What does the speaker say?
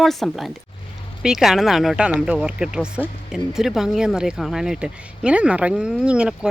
Balsam plant. ഇപ്പോൾ ഈ കാണുന്നതാണ് കേട്ടോ നമ്മുടെ ഓർക്കിഡ് റോസ്. എന്തൊരു ഭംഗിയാണെന്നറിയാം കാണാനായിട്ട്. ഇങ്ങനെ നിറഞ്ഞിങ്ങനെ.